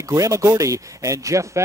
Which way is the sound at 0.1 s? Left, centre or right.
Right.